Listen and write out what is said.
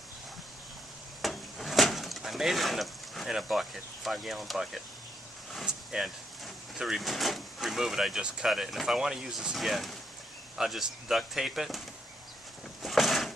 I made it in a bucket, 5-gallon bucket, and to remove it I just cut it. And if I want to use this again, I'll just duct tape it.